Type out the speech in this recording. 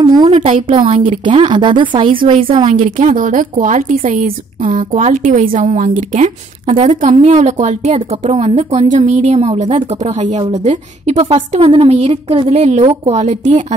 3 டைப்பில் வாங்கியிருக்கேன். அதாவது சைஸ் வைஸாக வாங்கியிருக்கேன், அதோட குவாலிட்டி வைஸாகவும் வாங்கியிருக்கேன். அதாவது கம்மியாக உள்ள குவாலிட்டி, அதுக்கப்புறம் வந்து கொஞ்சம் மீடியமாக உள்ளது, அதுக்கப்புறம் ஹையாக உள்ளது. இப்போ ஃபஸ்ட்டு வந்து நம்ம இருக்கிறதுலே லோ குவாலிட்டி.